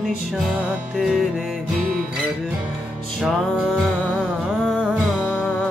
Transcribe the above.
निशान तेरे ही हर शाम।